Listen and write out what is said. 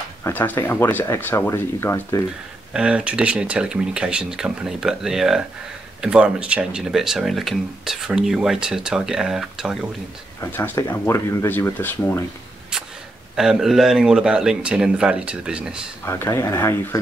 Fantastic. And what is Xcel? What is it you guys do? Traditionally a telecommunications company, but the environment's changing a bit, so we're looking for a new way to target our target audience. Fantastic. And what have you been busy with this morning? Learning all about LinkedIn and the value to the business. Okay, and how are you feeling?